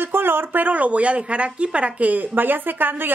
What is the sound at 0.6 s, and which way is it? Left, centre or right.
Speech, right.